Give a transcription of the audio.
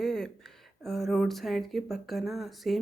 Road సైడ్కి పక్కన same.